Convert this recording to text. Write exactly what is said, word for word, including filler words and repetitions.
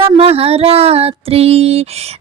ಮಹಾರಾತ್ರಿ.